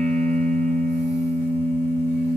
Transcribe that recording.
(no speech)